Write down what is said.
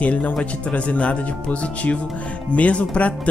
Ele não vai te trazer nada de positivo, mesmo para